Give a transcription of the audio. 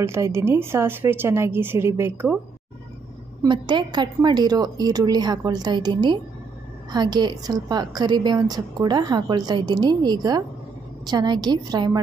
ಇದ್ದೀನಿ. ಸಾಸಿವೆ ಚೆನ್ನಾಗಿ ಸಿಡಿಬೇಕು. ಮತ್ತು ಕಟ್ ಮಾಡಿರೋ ಈರುಳ್ಳಿ ಹಾಕೊಳ್ತಾ ಇದ್ದೀನಿ. ಹಾಗೆ ಸ್ವಲ್ಪ ಕರಿಬೇವಿನ ಸೊಪ್ಪು ಕೂಡ ಹಾಕೊಳ್ತಾ ಇದ್ದೀನಿ. ಈಗ ಚೆನ್ನಾಗಿ ಫ್ರೈ.